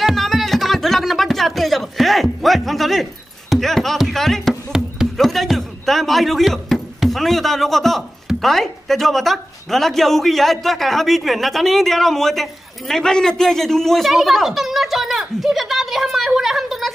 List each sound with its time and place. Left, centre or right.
0.0 s speech: centre